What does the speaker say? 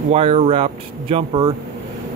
Wire wrapped jumper.